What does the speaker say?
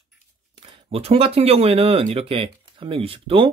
뭐 총 같은 경우에는 이렇게 360도.